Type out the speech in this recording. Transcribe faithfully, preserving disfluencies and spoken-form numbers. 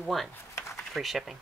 One. Free shipping.